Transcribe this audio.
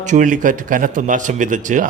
ചുഴലിക്കാറ്റ് കനത്ത നാശം വിതച്ച്.